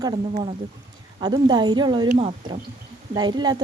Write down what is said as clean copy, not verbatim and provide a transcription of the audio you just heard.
കടന്നു പോണത്. അതും ധൈര്യമുള്ളവർ മാത്രം. ധൈര്യമില്ലാത്ത.